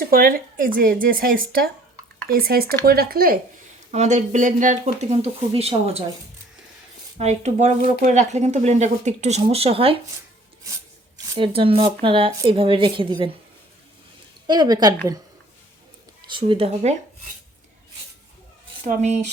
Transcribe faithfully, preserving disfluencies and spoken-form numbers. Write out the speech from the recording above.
করেন এই যে যে সাইজটা, এই সাইজটা করে রাখলে আমাদের ব্লেন্ডার করতে কিন্তু খুবই সহজ হয়। আর একটু বড় বড় করে রাখলে কিন্তু ব্লেন্ডার করতে একটু সমস্যা হয়। এর জন্য আপনারা এইভাবে রেখে দিবেন, এইভাবে কাটবেন, সুবিধা হবে। তো আমি।